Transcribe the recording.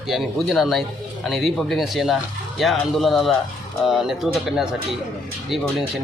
ती आम्ही होऊ देणार नाहीत आणि रिपब्लिकन सेना या आंदोलनाला नेतृत्व करण्यासाठी रिपब्लिकन सेना.